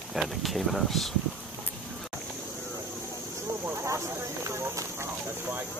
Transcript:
And Caymanas.